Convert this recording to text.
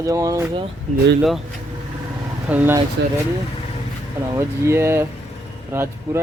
જવાનું છે, જોઈ લો, ખલનાયક છે રેડી. અને હવે જઈએ રાજપુરા.